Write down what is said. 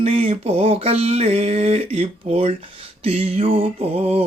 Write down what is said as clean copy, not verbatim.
നീ പോകല്ലേ ഇപ്പോൾ തീയു.